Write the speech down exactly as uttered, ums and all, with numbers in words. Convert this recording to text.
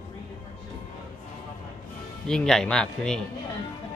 ยิ่งใหญ่มากที่นี่